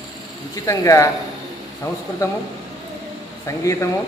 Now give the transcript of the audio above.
ఉచితంగా సంస్కృతము, సంగీతము.